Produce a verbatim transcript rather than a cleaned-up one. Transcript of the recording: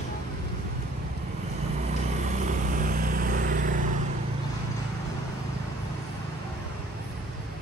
(no speech)